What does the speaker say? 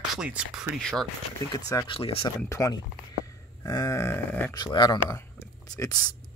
Actually, it's pretty sharp. I think it's actually a 720. Actually, I don't know. It's